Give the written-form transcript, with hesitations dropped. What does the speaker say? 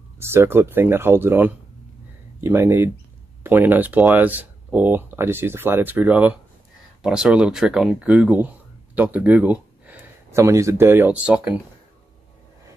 Circlip thing that holds it on. You may need pointy nose pliers, or I just use the flathead screwdriver. But I saw a little trick on Google, Dr. Google. Someone used a dirty old sock and